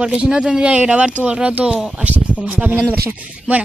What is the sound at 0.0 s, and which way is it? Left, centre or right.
Speech, right.